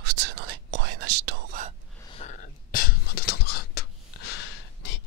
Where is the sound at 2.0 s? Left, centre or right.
Left.